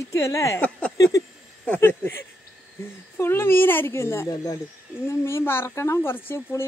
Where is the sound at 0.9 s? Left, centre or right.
Left.